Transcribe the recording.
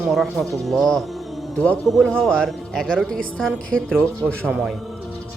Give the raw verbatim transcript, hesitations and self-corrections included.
রহমতুল্লাহ। দোয়া কবুল হওয়ার এগারোটি স্থান, ক্ষেত্র ও সময়।